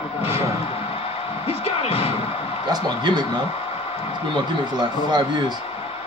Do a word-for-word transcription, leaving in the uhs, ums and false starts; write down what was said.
He's got it. That's my gimmick, man. It's been my gimmick for like five years.